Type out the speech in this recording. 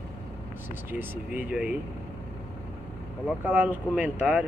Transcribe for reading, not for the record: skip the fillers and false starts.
Assistir esse vídeo aí. Coloca lá nos comentários.